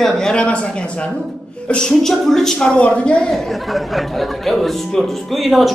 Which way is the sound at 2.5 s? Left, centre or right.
Centre.